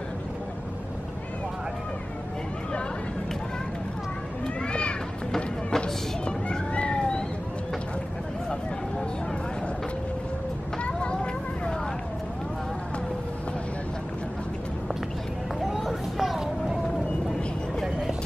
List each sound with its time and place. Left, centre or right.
4.6 s run: left
5.3 s music: centre
6.2 s cat: left
10.8 s vehicle: centre
15.6 s vehicle: centre